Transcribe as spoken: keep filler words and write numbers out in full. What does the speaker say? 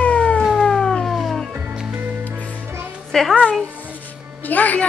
Say hi. Love ya.